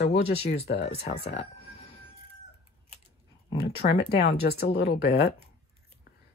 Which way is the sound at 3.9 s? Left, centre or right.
Left.